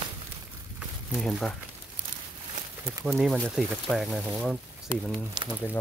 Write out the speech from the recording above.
นี่เห็นปะ เพชรพวกนี้มันจะสีแปลกๆหน่อยผมว่าสีมันเป็น